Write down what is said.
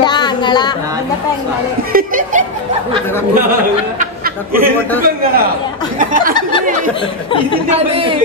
ആങ്ങള, എന്റെ പെങ്ങള്. അതെ.